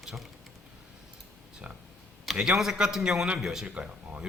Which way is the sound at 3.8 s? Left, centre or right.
Right.